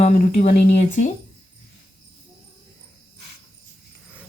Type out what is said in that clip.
আমি রুটি বানিয়ে নিয়েছি।